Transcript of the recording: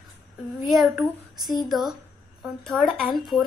We have to see the third and fourth.